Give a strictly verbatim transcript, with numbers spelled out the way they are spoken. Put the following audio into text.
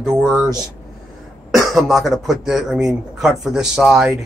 Doors. I'm not gonna put the, I mean, cut for this side.